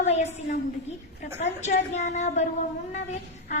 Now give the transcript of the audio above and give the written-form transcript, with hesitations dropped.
ವಯಸ್ಸಿನ ಹುಡುಗಿ ಪ್ರಪಂಚ ಜ್ಞಾನ ಬರುವ ಮುನ್ನವೇ.